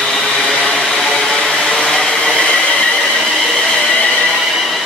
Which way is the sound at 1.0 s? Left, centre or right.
Centre.